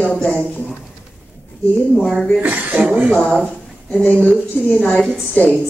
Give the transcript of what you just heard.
Banking. He and Margaret fell in love and they moved to the United States.